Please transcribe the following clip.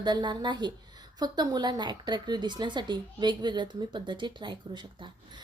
बदलणार नाही. फक्त मुलांना ॲट्रॅक्टिव्ह दिसण्यासाठी वेगवेगळ्या तुम्ही पद्धती ट्राय करू शकता.